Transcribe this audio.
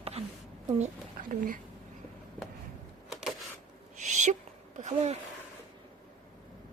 กันตรงนี้ขอดูนะ ชุบเปิดเข้ามา